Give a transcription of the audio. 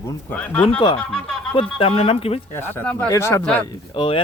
বুনকোয়া। আপনার নাম কি ভাই? এরশাদ ভাই। ও।